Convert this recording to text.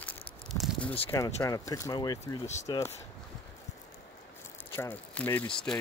I'm just kind of trying to pick my way through this stuff. Trying to maybe stay